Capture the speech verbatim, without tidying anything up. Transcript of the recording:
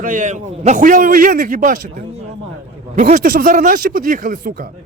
Нахуя ви воєнних їбашите? Ви хочете, щоб зараз наші під'їхали, сука?